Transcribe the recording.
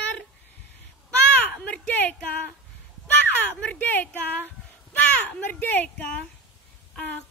Pak Merdeka, Pak Merdeka, Pak Merdeka.